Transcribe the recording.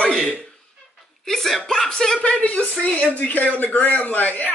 He said, pop champagne. Do you see MGK on the gram? Like, yeah,